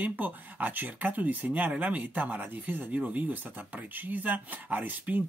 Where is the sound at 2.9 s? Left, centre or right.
Right.